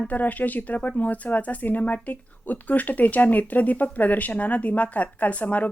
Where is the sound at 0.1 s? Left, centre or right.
Left.